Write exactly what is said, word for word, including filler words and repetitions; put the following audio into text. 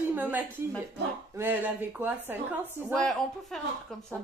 Fille me maquille. Maintenant. Mais elle avait quoi, cinq ans, six ans? Ouais, on peut faire un truc comme ça.